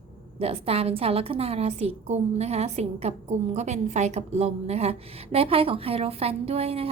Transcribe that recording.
The Star เป็นชาวลัคนาราศีกุมภ์นะคะ สิงห์กับกุมภ์ก็เป็นไฟกับลมนะคะ ได้ไพ่ของ Hierophant ด้วยนะคะ